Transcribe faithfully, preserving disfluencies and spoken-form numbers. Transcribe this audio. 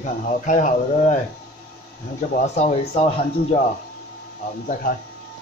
看好，开好了，对不对？然后就把它稍微稍微含住就好。好，我们再开。